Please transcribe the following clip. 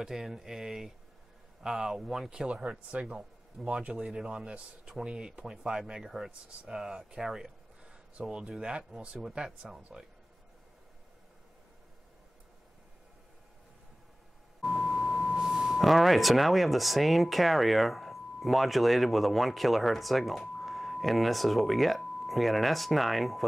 Put in a 1 kilohertz signal modulated on this 28.5 megahertz carrier. So we'll do that and we'll see what that sounds like. All right, so now we have the same carrier modulated with a 1 kilohertz signal. And this is what we get. We get an S9 with